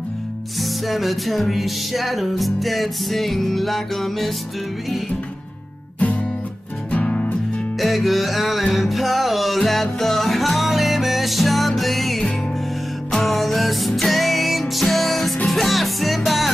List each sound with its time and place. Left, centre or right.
0.6 s music: centre
6.9 s music: left
7.8 s music: centre